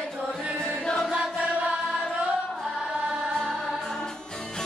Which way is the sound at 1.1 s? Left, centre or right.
Right.